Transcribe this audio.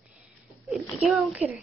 الإجابة كده.